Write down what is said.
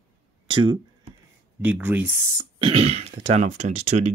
degrees. The tan of 22